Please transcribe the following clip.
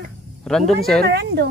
Random, sir. Random.